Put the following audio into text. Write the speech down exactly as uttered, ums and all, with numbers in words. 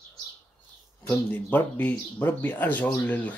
فهمتني؟ بربي بربي ارجعوا.